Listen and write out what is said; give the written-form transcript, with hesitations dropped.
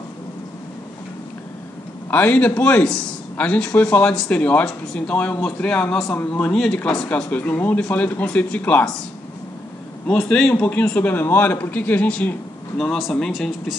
Aí depois a gente foi falar de estereótipos, então eu mostrei a nossa mania de classificar as coisas no mundo e falei do conceito de classe. Mostrei um pouquinho sobre a memória, por que que a gente, na nossa mente, a gente precisa